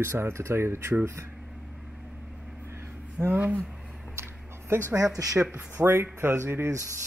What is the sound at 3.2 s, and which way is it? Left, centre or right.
Speech, right.